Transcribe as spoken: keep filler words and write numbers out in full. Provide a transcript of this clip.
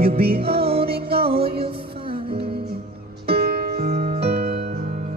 You'll be owning all you find.